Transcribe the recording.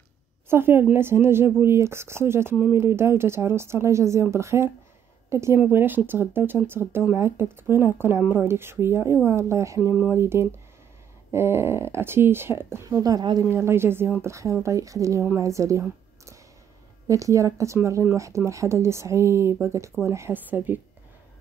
صافي البنات هنا جابوا لي كسكسو، جات مامي لودا وجات عروسه الله يجازيهم بالخير. قالت لي ما بغيناش نتغداو تنتغداو معاك، قالت لك بغينا هكا نعمرو عليك شوية. ايوا الله يرحمني من الوالدين. عرفتي والله العظيم الله يجازيهم بالخير والله يخلي ليهم ما عز عليهم. قالت لي راك كتمري من واحد المرحلة اللي صعيبة، قالت لك وأنا حاسه بك.